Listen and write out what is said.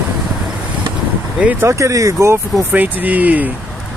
Eita, olha aquele Golf com frente de...